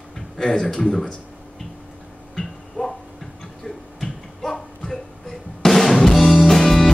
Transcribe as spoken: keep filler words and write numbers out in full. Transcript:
えー、じゃあ君の街。 One, two, one, two, three.